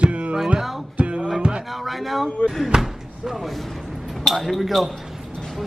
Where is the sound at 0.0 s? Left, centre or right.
Right.